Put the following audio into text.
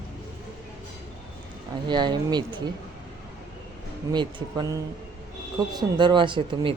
हे आहे मेथी. मेथी पण खूप सुंदर वास येतो मेथी.